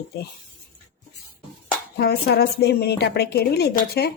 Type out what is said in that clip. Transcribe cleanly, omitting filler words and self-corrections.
હવે સરસ 2 મિનિટ આપણે કેળવી લીધો છે.